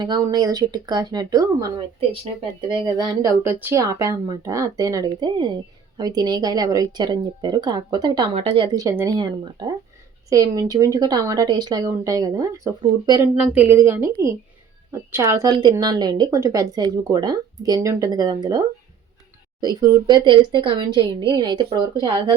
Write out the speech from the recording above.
చిన్నగా ఉన్న ఏదో చెట్టుకి కాసినట్టు మనం అయితే తెచ్చినవి పెద్దవే కదా అని డౌట్ వచ్చి ఆపాను అనమాట. అత్తయ్యని అడిగితే అవి తినే కాయలు ఎవరో ఇచ్చారని చెప్పారు. కాకపోతే అవి టమాటా జాతికి చెందినవి అనమాట. సేమ్ ఇంచుమించుగా టమాటా టేస్ట్ లాగా ఉంటాయి కదా. సో ఫ్రూట్ పేరు అంటే నాకు తెలియదు కానీ చాలాసార్లు తిన్నానులేండి. కొంచెం పెద్ద సైజు కూడా గింజ ఉంటుంది కదా అందులో. సో ఈ ఫ్రూట్ పేరు తెలిస్తే కమెంట్ చేయండి. నేనైతే ఇప్పటివరకు చాలాసార్లు.